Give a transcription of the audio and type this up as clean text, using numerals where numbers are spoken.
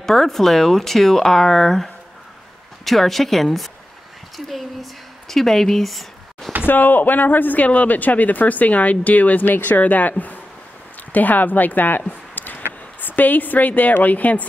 Bird flu to our chickens. Two babies. Two babies. So when our horses get a little bit chubby, the first thing I do is make sure that they have like that space right there. Well, you can't see.